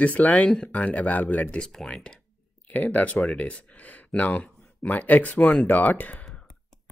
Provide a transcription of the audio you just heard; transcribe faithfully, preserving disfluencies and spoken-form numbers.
This line and available at this point. Okay, that's what it is. Now my x one dot.